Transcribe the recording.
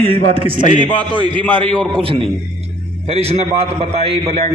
यही बात किस यही बात हुई थी हमारी और कुछ नहीं। फिर इसने बात बताई, बोले।